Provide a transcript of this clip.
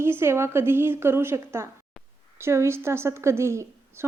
ही सेवा कधीही करू शकता. 24 तासात कधीही.